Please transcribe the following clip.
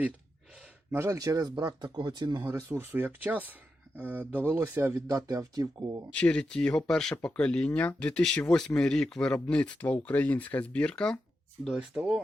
На жаль, через брак такого цінного ресурсу, як час, довелося віддати автівку Chery Tiggo, перше покоління, 2008 рік виробництва, українська збірка до СТО.